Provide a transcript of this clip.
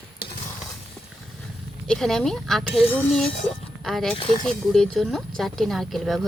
এখানে আমি আখের গুড় নিয়েছি আর 1 কেজি গুড়ের জন্য 4টে নারকেল ব্যবহার।